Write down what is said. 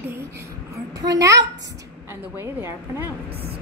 They are pronounced. And the way they are pronounced.